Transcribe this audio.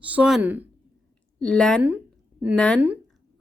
Son, lan, nan.